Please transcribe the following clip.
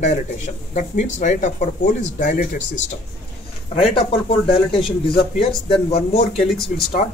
Dilatation. That means right upper pole is dilated system. Right upper pole dilatation disappears, then one more calyx will start.